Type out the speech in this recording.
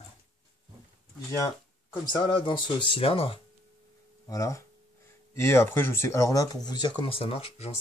Il vient comme ça, là, dans ce cylindre. Voilà. Et après, je sais. Alors là, pour vous dire comment ça marche, j'en